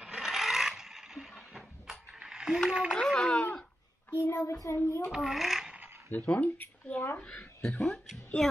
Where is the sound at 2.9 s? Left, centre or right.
Centre.